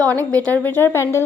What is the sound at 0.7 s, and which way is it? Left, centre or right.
Speech, left.